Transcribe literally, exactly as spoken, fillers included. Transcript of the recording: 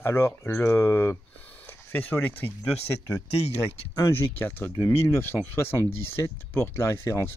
Alors le faisceau électrique de cette T Y un G quatre de mille neuf cent soixante-dix-sept porte la référence.